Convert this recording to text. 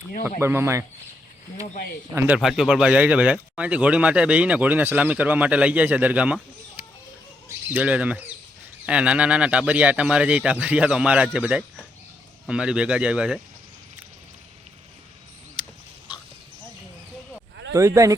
અકબર મામા અંદર ફાટ્યો પડવા જાય છે બધા. અહીંથી ઘોડી માટે બેસીને ઘોડીને સલામી કરવા માટે લઈ જાય છે દરગાહમાં. જોઈ લો તમે, અહીંયા નાના નાના ટાબરિયા આટા મારે છે. એ ટાબરિયા તો અમારા જ છે બધા, અમારી ભેગા જ આવ્યા છે. તો ભાઈ.